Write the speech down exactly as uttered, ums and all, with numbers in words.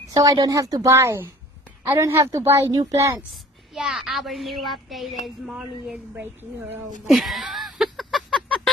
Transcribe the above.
So I don't have to buy. I don't have to buy new plants. Yeah, our new update is Mommy is breaking her own bed.